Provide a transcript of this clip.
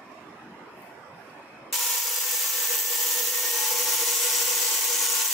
(no speech)